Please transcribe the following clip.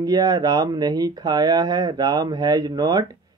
गया, राम नहीं खाया है, Ram has not.